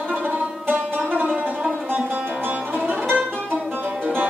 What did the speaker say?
(no speech)